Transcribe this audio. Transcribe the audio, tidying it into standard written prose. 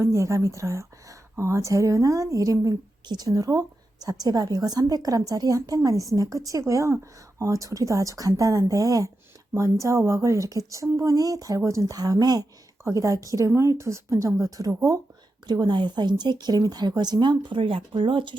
예감이 들어요. 재료는 1인분 기준으로 잡채밥 이거 300g짜리 한 팩만 있으면 끝이고요. 조리도 아주 간단한데 먼저 웍을 이렇게 충분히 달궈준 다음에 거기다 기름을 2스푼 정도 두르고, 그리고 나서 이제 기름이 달궈지면 불을 약불로 줄여.